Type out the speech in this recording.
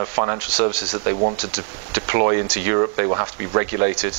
Financial services that they want to deploy into Europe, they will have to be regulated.